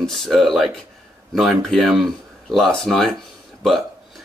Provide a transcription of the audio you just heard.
Since like 9 p.m. last night, but